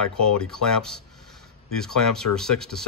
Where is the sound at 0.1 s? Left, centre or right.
Centre.